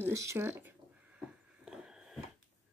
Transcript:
This track.